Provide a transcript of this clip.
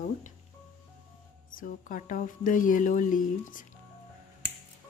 So cut off the yellow leaves.